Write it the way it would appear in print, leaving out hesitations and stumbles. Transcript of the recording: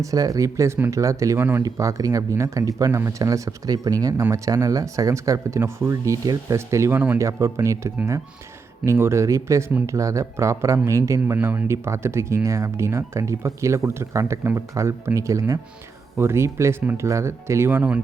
சில ரீப்ளேஸ்மெண்ட்லாம் தெளிவான வண்டி பார்க்குறீங்க அப்படின்னா கண்டிப்பாக நம்ம சேனலை சப்ஸ்கிரைப் பண்ணிங்க. நம்ம சேனலில் செகண்ட்ஸ் கார் பற்றின full detail plus தெளிவான வண்டி அப்லோட் பண்ணிகிட்ருக்குங்க. நீங்கள் ஒரு ரீப்ளேஸ்மெண்ட் இல்லாத ப்ராப்பராக மெயின்டைன் பண்ண வண்டி பார்த்துட்ருக்கீங்க அப்படின்னா கண்டிப்பாக கீழே கொடுத்துருக்க contact number call பண்ணி கேளுங்க. ஒரு ரீப்ளேஸ்மெண்ட் இல்லாத தெளிவான வண்டி.